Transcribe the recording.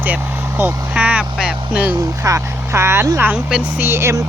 76581 ค่ะ ฐานหลังเป็น CM